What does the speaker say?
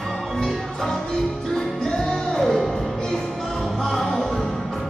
Victory today is mine.